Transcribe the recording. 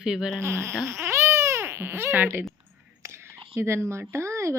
Fever అనమాట start అయింది ఇదనమాట.